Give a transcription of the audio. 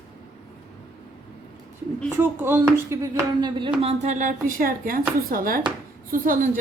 Şimdi çok olmuş gibi görünebilir. Mantarlar pişerken su salar. Su salınca